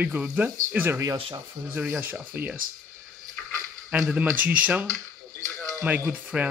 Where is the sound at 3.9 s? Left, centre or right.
Right.